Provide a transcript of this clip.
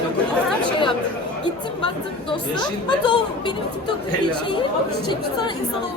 Okudum, şey yaptım. Gittim baktım dosta. Hatta o benim TikTok'taki şeyi o kişi çekmiş. Sonra insan.